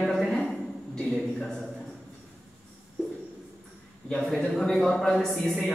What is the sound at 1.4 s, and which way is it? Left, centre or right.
Speech, centre.